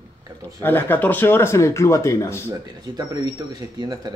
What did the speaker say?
14 A las 14 horas en el Club Atenas. En el Club Atenas. Y está previsto que se extienda hasta las